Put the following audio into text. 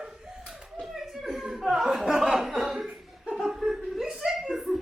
Düşecek misin?